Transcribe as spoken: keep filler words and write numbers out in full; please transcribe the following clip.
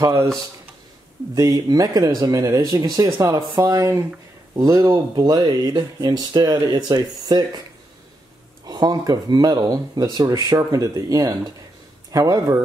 Because the mechanism in it, as you can see, it's not a fine little blade. Instead, it's a thick hunk of metal that's sort of sharpened at the end. However,